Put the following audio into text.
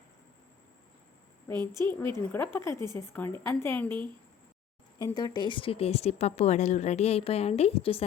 వేయించి వీటిని కూడా పక్కకు తీసేసుకోండి. అంతే అండి, ఎంతో టేస్టీ టేస్టీ పప్పు వడలు రెడీ అయిపోయాయండి. చూసారు.